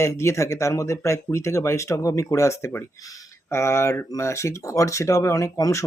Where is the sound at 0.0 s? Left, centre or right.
Left.